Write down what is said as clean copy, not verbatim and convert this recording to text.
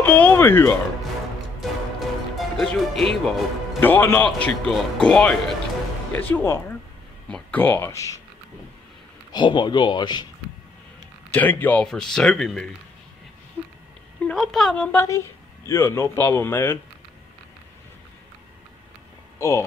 Come over here. Because you're evil. No, I'm not, Chica. Quiet. Yes, you are. Oh my gosh. Oh my gosh. Thank y'all for saving me. No problem, buddy. Yeah, no problem, man. Oh.